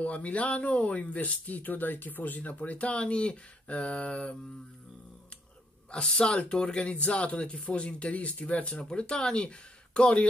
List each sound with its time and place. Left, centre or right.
0.0 s speech: left
5.9 s speech: left